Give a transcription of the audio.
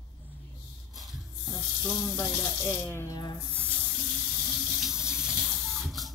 Was blown by the air.